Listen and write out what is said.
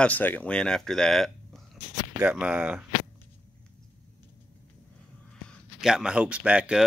5-second win after that. Got my hopes back up.